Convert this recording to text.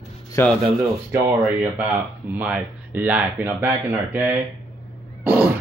So the little story about my life, you know, back in our day,